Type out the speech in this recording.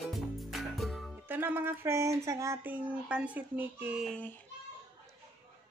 Ito na mga friends, ang ating pansit Miki.